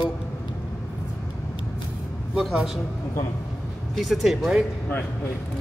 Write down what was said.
Look, Hashim. I'm coming. Piece of tape, right? Right, wait.